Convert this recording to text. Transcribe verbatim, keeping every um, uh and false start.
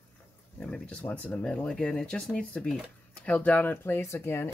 And maybe just once in the middle again. It just needs to be held down in place again.